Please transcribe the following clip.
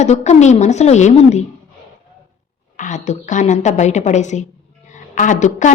దుఃఖం నీ మనసులో ఏముంది? ఆ దుఃఖాన్నంతా బయటపడేసి ఆ దుఃఖాన్ని.